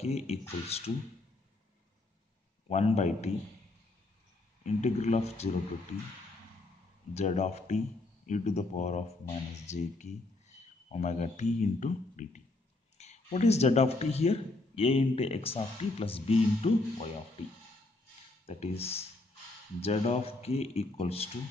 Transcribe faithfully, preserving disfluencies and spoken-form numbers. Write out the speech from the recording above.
K equals to one by t integral of zero to t z of t e to the power of minus j k omega t into dt. What is z of t here? A into x of t plus b into y of t. That is z of k equals to.